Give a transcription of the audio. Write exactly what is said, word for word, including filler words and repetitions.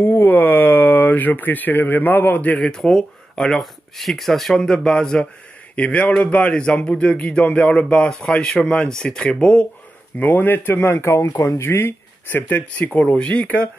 Euh, je préférais vraiment avoir des rétros à leur fixation de base. Et vers le bas, les embouts de guidon vers le bas, franchement, c'est très beau. Mais honnêtement, quand on conduit, c'est peut-être psychologique.